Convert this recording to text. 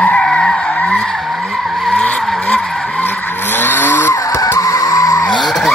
(no speech)